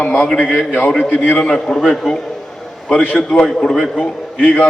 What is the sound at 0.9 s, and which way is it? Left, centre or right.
A man's voice, centre.